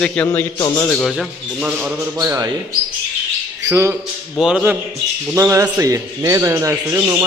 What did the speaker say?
Direkt yanına gitti, onları da göreceğim. Bunların araları bayağı iyi. Şu bu arada bunların arası da iyi. Neye dayanarak söylüyorum? Normal.